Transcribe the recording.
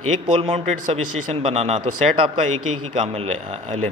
एक pole mounted sub station बनाना तो set आपका एक ही काम में लेना।